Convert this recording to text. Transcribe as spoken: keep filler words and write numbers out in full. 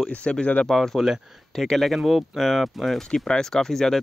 इससे भी ज़्यादा पावरफुल है, ठीक है, लेकिन वो आ, उसकी प्राइस काफ़ी ज़्यादा।